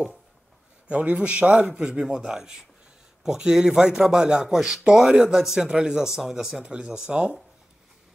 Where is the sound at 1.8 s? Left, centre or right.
Centre.